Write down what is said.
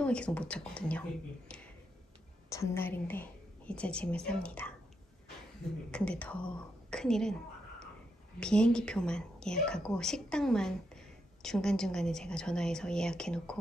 계속 못 잤거든요. 전날인데 이제 짐을 쌉니다. 근데 더 큰일은 비행기표만 예약하고 식당만 중간중간에 제가 전화해서 예약해놓고.